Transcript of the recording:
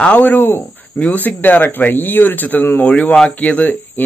ആ ഒരു മ്യൂസിക് ഡയറക്ടറെ ഈ ഒരു ചിത്രത്തിൽ നിന്ന് ഒഴിവാക്കിയത്.